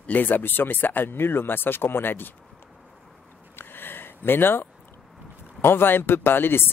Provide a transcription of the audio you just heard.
les ablutions, mais ça annule le massage comme on a dit. Maintenant, on va un peu parler de